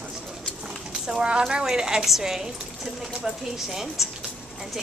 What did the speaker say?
So we're on our way to X-ray to pick up a patient and take.